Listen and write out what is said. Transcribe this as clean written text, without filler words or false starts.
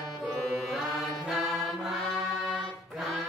आँखामा।